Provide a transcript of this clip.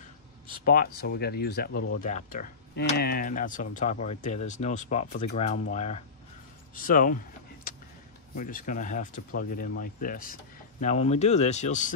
spot, so we got to use that little adapter. And that's what I'm talking about right there. There's no spot for the ground wire. So we're just gonna have to plug it in like this. Now when we do this, you'll